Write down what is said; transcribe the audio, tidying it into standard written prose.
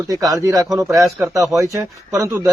તે કાળજી રાખવાનો પ્રયાસ કરતા હોય છે, પરંતુ.